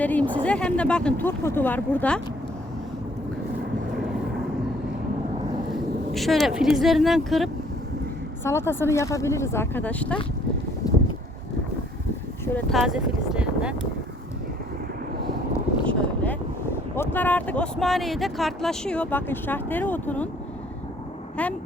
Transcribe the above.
Göstereyim size. Hem de bakın turp otu var burada. Şöyle filizlerinden kırıp salatasını yapabiliriz arkadaşlar. Şöyle taze filizlerinden. Şöyle. Otlar artık Osmaniye'de kartlaşıyor. Bakın şahteri otunun hem